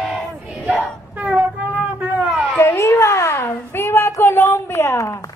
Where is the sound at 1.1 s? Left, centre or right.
Right.